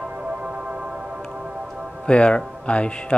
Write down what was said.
Where I shall.